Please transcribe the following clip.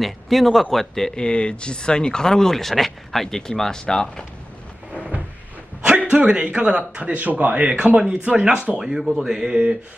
ね。っていうのがこうやって、実際にカタログ通りでしたね。はい、できました。はい、というわけでいかがだったでしょうか。看板に偽りなしということで、